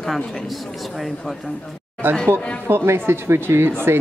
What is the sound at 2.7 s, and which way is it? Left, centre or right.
Speech, right.